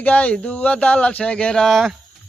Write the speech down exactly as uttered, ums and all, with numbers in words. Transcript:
গাই দুয়া দালাল সেগেরা।